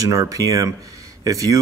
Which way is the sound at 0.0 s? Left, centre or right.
Right.